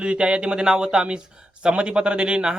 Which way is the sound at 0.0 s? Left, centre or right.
Right.